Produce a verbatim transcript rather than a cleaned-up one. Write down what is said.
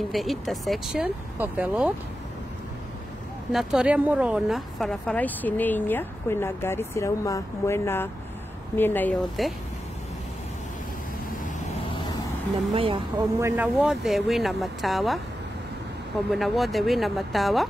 In the intersection of the road. Na ta ũrĩa mũrona, barabara ici nĩ inya, kwĩna ngari cirauma mwena mĩena yothe, na maya o mwena wothe wĩna matawa, o mwena wothe wĩna matawa.